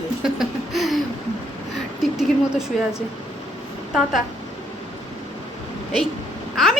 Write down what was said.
টিকটিকির মতো শুয়ে আছে। তাতা, এই আমি।